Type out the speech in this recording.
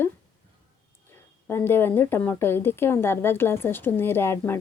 ಒಂದೇ ಒಂದು ಟೊಮೊಟೊ. ಇದಕ್ಕೆ ಒಂದು ಅರ್ಧ ಗ್ಲಾಸಷ್ಟು ನೀರು ಆ್ಯಡ್ ಮಾಡಿ.